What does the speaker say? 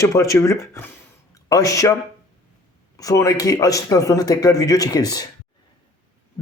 Parça bölüp açacağım. Sonraki açtıktan sonra tekrar video çekeriz.